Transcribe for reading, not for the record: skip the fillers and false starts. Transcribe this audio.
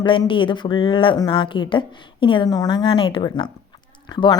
Blend ചെയ്ത് full ഒന്നാക്കിയിട്ട് ഇനി അതൊന്ന് ഉണങ്ങാനായിട്ട് വിടണം. അപ്പോൾ.